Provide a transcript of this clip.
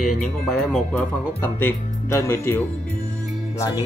Những con 771 ở phân khúc tầm tiền trên 10 triệu là những.